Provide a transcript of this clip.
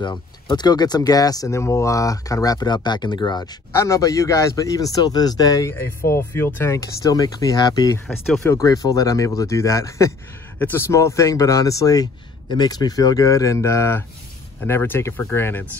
So let's go get some gas and then we'll kind of wrap it up back in the garage. I don't know about you guys, but even still to this day, a full fuel tank still makes me happy. I still feel grateful that I'm able to do that. It's a small thing, but honestly, it makes me feel good, and I never take it for granted.